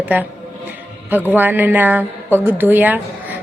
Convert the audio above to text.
હતા. ભગવાનના પગ ધોયા.